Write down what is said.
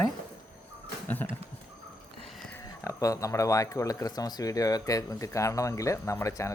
അപ്പോൾ നമ്മുടെ ബാക്കിയുള്ള ക്രിസ്മസ് വീഡിയോ ഒക്കെ നിങ്ങൾക്ക് കാണണമെങ്കിൽ നമ്മുടെ ചാനൽ.